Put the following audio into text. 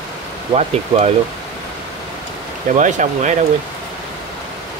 Quá tuyệt vời luôn. Cho bới xong ngoài đó Quyên.